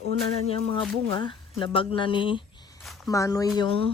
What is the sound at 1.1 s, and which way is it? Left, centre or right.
Speech, centre.